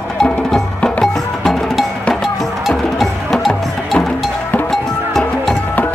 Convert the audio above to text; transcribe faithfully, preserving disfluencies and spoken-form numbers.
(no speech)